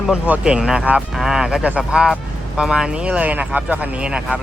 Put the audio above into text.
บนหัวเก่งนะครับ ก็จะสภาพประมาณนี้เลยนะครับ เจ้าคันนี้นะครับ